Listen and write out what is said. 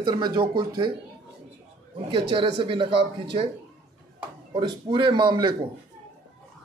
क्षेत्र में जो कुछ थे उनके चेहरे से भी नकाब खींचे और इस पूरे मामले को।